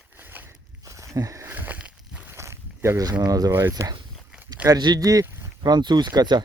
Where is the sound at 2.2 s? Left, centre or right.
Right.